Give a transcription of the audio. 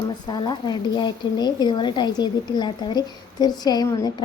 Masala ready ആയിട്ടുണ്ട്. ഇതുപോലെ try ചെയ്തിട്ടില്ലാത്തവർ തീർച്ചയായും ഒന്ന്.